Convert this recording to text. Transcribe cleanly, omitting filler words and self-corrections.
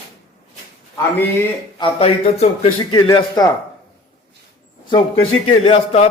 आम्ही आता इथं चौकशी केली असता.